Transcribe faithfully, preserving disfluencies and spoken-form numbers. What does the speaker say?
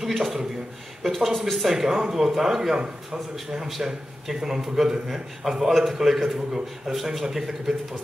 Długi czas to robiłem. I odtwarzam sobie scenkę, a było tak, ja chodzę, uśmiecham się, piękną mam pogodę, nie? Albo ale ta kolejka długo, ale przynajmniej można piękne kobiety poznać.